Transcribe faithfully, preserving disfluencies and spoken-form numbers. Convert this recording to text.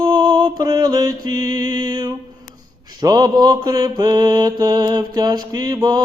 Прилетів, щоб окріпити в тяжкій.